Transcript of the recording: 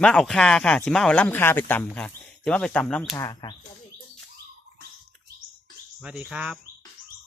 มาเอาคาค่ะสิมาเอาล่ำคาไปตำค่ะสิมาไปตำล่ำคาค่ะ สวัสดีครับ